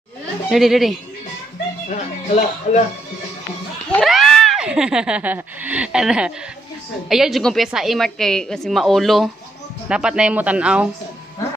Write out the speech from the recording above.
Ready, ready. Ala, ala. Ano? Ayaw jud kumpiya sa Mark kay kasi maulo. Dapat na mo tan-aw.